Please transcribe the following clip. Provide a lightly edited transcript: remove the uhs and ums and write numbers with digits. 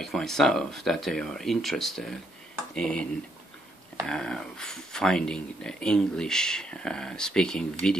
Myself that they are interested in finding the English speaking video.